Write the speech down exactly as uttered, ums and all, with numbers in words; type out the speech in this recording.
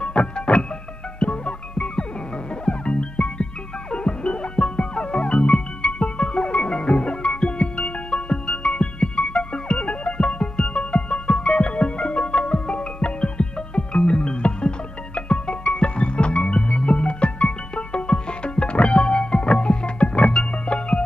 (no speech)